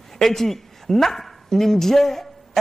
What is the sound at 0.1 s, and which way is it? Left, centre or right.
Speech, centre.